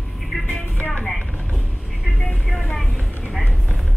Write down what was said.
筑前庄内、筑前庄内に着きます。